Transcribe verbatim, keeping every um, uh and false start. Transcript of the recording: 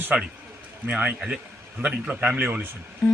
Sorry, మీ ఆయన అదే అందరి ఇంట్లో ఫ్యామిలీ ఓనర్షిప్.